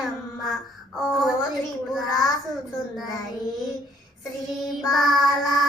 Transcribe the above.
అమ్మ ఓ త్రిపుర సుందరి శ్రీ బాలా.